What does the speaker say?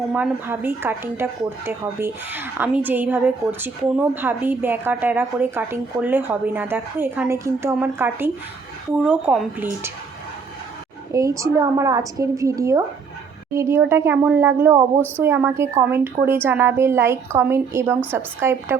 সমানভাবেই কাটিংটা করতে হবে। আমি যেইভাবে করছি, কোনোভাবেই ব্যাঁকা ট্যাড়া করে কাটিং করলে হবে না। দেখো, এখানে কিন্তু আমার কাটিং পুরো কমপ্লিট। এই ছিল আমার আজকের ভিডিও। ভিডিওটা কেমন লাগলো অবশ্যই আমাকে কমেন্ট করে জানাবে। লাইক, কমেন্ট এবং সাবস্ক্রাইবটা।